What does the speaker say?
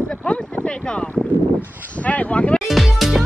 Supposed to take off. All right, walk away.